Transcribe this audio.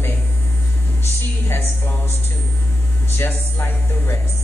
She has flaws too, just like the rest.